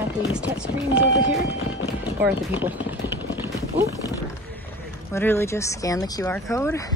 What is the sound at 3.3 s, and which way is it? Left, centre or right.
Clip-clop, centre.